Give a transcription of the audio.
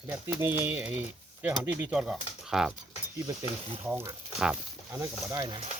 แบบที่มีไอ้เรื่องของที่รีสอร์ทก็ ครับ ที่มันเป็นสีทองอ่ะ ครับ อันนั้นก็บ่ได้นะ